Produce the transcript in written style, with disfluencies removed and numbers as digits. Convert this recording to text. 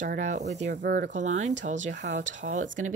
Start out with your vertical line, tells you how tall it's going to